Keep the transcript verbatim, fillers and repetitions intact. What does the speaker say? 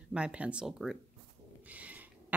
my pencil group.